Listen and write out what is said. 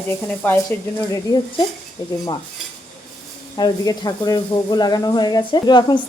এখানে পায়েসের জন্য রেডি হচ্ছে এই যে মা, আর ওদিকে ঠাকুরের ভোগও লাগানো হয়ে গেছে। এখন।